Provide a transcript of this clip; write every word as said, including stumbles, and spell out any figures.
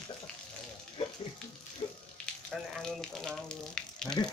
Kan anu nukok nang.